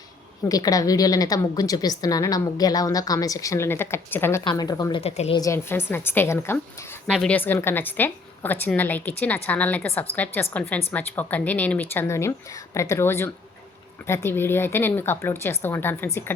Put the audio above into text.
ఇంక ఇక్కడ వీడియోలోనైతే ముగ్గును చూపిస్తున్నాను. నా ముగ్గు ఎలా ఉందో కామెంట్ సెక్షన్లోనైతే ఖచ్చితంగా కామెంట్ రూపంలో అయితే తెలియజేయండి ఫ్రెండ్స్. నచ్చితే కనుక, నా వీడియోస్ కనుక నచ్చితే ఒక చిన్న లైక్ ఇచ్చి నా ఛానల్ని అయితే సబ్స్క్రైబ్ చేసుకోండి ఫ్రెండ్స్, మర్చిపోకండి. నేను మీ చందుని. ప్రతిరోజు ప్రతి వీడియో అయితే నేను మీకు అప్లోడ్ చేస్తూ ఉంటాను ఫ్రెండ్స్. ఇక్కడ.